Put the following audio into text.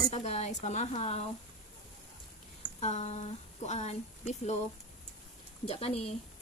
Ta guys, pamahaw. Kuan, beef loaf. Diya kani.